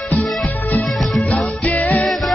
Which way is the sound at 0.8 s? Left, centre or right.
Centre.